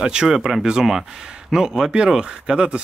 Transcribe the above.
От чего я прям без ума? Ну, во-первых, когда ты